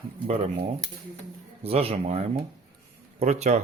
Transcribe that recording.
Беремо, зажимаємо, протягуємо.